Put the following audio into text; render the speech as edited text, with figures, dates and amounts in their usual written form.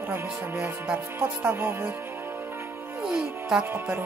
Robię sobie z barw podstawowych i tak operuję.